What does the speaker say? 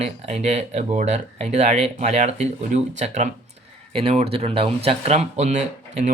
അതിന്റെ ബോർഡർ. അതിന്റെ താഴെ മലയാളത്തിൽ ഒരു ചക്രം എന്ന് കൊടുത്തിട്ടുണ്ടാകും. ചക്രം ഒന്ന് എന്ന്.